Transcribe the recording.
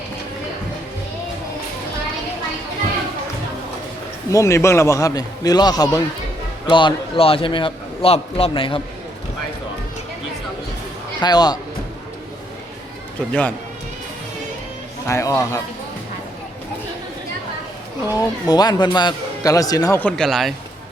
มุมนี้เบิ้งแล้วบ่ครับนี่หรือรอเขาเบิ้ง รอใช่ไหมครับ รอบไหนครับ คายอ้อ สุดยอด คายอ้อครับ โอ้หมู่บ้านเพิ่นมากาฬสินธุ์เฮาคนกะหลาย